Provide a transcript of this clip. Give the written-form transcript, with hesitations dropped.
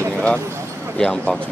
Général et en particulier.